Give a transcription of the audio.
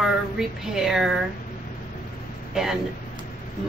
Repair and